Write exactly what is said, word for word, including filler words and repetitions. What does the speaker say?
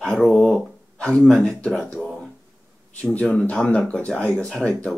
바로 확인만 했더라도 심지어는 다음날까지 아이가 살아있다고.